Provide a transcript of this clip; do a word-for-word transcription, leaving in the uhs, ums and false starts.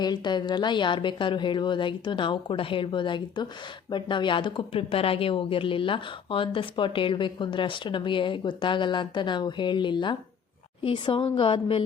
ಹೇಳ್ತಾ ಇದ್ರಲ್ಲ, ಯಾರು ಬೇಕಾದ್ರೂ ಹೇಳ್ಬೋದಾಗಿತ್ತು, ನಾವು ಕೂಡ ಹೇಳ್ಬೋದಾಗಿತ್ತು. ಬಟ್ ನಾವು ಯಾವುದಕ್ಕೂ ಪ್ರಿಪೇರ್ ಆಗೇ ಹೋಗಿರಲಿಲ್ಲ. On the spot ಹೇಳಬೇಕು ಅಂದರೆ ಅಷ್ಟು ನಮಗೆ ಗೊತ್ತಾಗಲ್ಲ ಅಂತ ನಾವು ಹೇಳಲಿಲ್ಲ. ಈ ಸಾಂಗ್ ಆದಮೇಲೆ.